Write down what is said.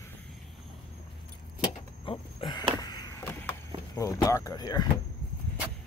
Oh, a little dark out here.